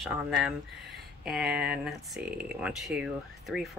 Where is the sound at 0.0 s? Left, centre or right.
Centre.